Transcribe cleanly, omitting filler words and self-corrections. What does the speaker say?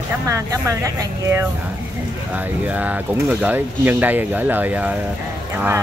Cảm ơn rất là nhiều. Rồi, cũng gửi nhân đây gửi lời.